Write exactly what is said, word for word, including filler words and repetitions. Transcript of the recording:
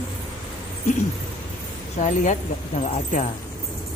Saya lihat nggak, udah nggak ada.